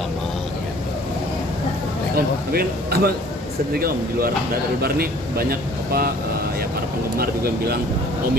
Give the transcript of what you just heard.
Lama gitu. Om, tapi kan apa sedikit Om, di luar dari luar nih banyak apa ya para penggemar juga yang bilang Om.